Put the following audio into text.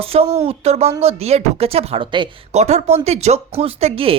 অসম ও উত্তরবঙ্গ দিয়ে ঢুকেছে ভারতে। কঠোরপন্থী যোগ খুঁজতে গিয়ে।